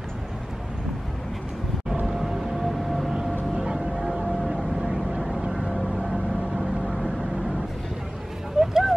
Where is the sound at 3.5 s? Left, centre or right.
Right.